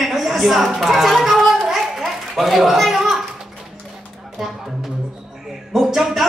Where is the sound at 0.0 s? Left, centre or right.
Centre.